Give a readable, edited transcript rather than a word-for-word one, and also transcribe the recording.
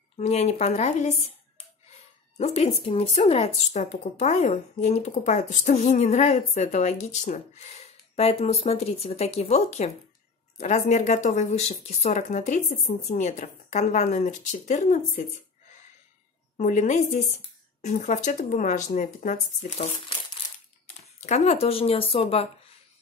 Мне они понравились. Ну, в принципе, мне все нравится, что я покупаю. Я не покупаю то, что мне не нравится, это логично. Поэтому смотрите, вот такие волки. Размер готовой вышивки 40 на 30 сантиметров. Канва номер 14. Мулине здесь хлопчатобумажные, 15 цветов. Канва тоже не особо.